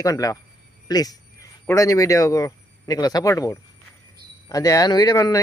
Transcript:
ಮನ್ಪುಲೆ please. ಕುಡೊಂಜಿ ವೀಡಿಯೋಗು ನಿಕಲ support ಬೋಡು. ಅದೇ ಯಾನ್ ವೀಡಿಯೋ.